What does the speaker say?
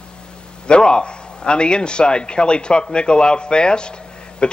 They're off. On the inside, Kelly Tuck Nickel out fast.